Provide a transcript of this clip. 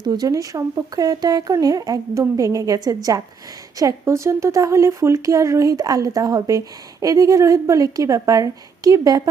দুজনের সম্পর্কটা এখন একদম ভেঙে গেছে। যাক, শেষ পর্যন্ত তাহলে ফুলকি আর রোহিত আলাদা হবে। এদিকে রোহিত বলে, কি ব্যাপার, কি ব্যাপার?